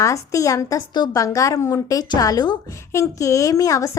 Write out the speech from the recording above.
ఆస్తి అంతస్తు బంగారం ఉంటే చాలు, ఇంకేమీ అవసరం.